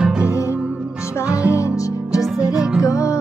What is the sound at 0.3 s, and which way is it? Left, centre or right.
Music, left.